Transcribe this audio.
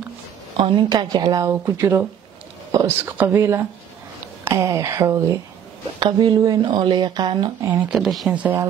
Oo ninkaa jeclaa uu ku jiro oo isku qabiila ayaa i xoogay. Qabiil weyn oo la yaqaano ayna ka dhasheen 9.